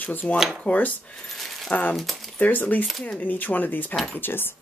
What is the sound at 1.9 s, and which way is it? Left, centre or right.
Speech, centre.